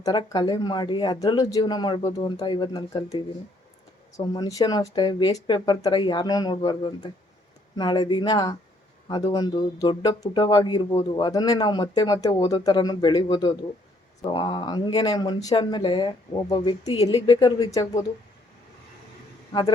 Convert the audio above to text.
ಥರ ಕಲೆ ಮಾಡಿ ಅದರಲ್ಲೂ ಜೀವನ ಮಾಡ್ಬೋದು ಅಂತ ಇವತ್ತು ನಾನು ಕಲ್ತಿದ್ದೀನಿ. ಸೊ ಮನುಷ್ಯನೂ ಅಷ್ಟೇ, ವೇಸ್ಟ್ ಪೇಪರ್ ಥರ ಯಾರನ್ನೂ ನೋಡಬಾರ್ದಂತೆ. ನಾಳೆ ದಿನ ಅದು ಒಂದು ದೊಡ್ಡ ಪುಟವಾಗಿರ್ಬೋದು, ಅದನ್ನೇ ನಾವು ಮತ್ತೆ ಮತ್ತೆ ಓದೋ ಥರನೂ ಬೆಳಿಬೋದು ಅದು. ಸೊ ಹಂಗೇನೆ ಮನುಷ್ಯ ಅಂದಮೇಲೆ ಒಬ್ಬ ವ್ಯಕ್ತಿ ಎಲ್ಲಿಗೆ ಬೇಕಾದ್ರೂ ರೀಚ್ ಆಗ್ಬೋದು. ಆದರೆ.